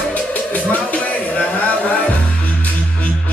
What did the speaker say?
It's my way or the highway.